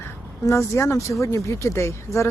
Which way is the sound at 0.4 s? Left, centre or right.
Left.